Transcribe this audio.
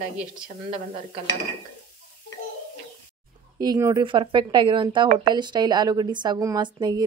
ಎಷ್ಟು ಚಂದ ಬಂದವ್ರಿ ಕಲರ್. ಈಗ ನೋಡ್ರಿ, ಪರ್ಫೆಕ್ಟ್ ಆಗಿರುವಂಥ ಹೋಟೆಲ್ ಸ್ಟೈಲ್ ಆಲೂಗಡ್ಡೆ ಸಾಗು ಮಸ್ತ್ನಾಗಿ.